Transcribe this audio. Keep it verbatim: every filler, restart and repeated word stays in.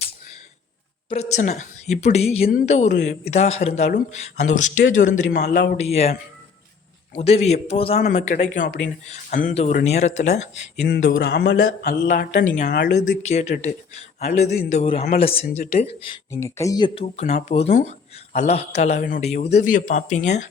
பிரச்சனை, இப்படி எந்த ஒரு இதாக இருந்தாலும் அந்த ஒரு ஸ்டேஜ் வரும் தெரியுமா, அல்லாஹ்வுடைய உதவி எப்போதான் நமக்கு கிடைக்கும் அப்படின்னு. அந்த ஒரு நேரத்தில் இந்த ஒரு அமலை அல்லாட்ட நீங்கள் அழுது கேட்டுட்டு, அழுது இந்த ஒரு அமலை செஞ்சுட்டு நீங்கள் கையை தூக்குனா போதும், அல்லாஹ் தாலாவினுடைய உதவியை பார்ப்பீங்க.